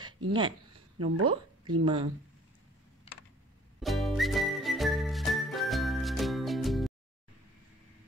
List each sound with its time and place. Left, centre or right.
0.3 s speech: centre
0.9 s speech: right
3.8 s whistling: centre